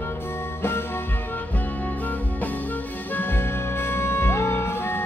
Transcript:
(no speech)